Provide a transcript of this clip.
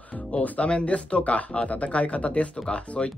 スタメンですとか、戦い方ですとか、そういっ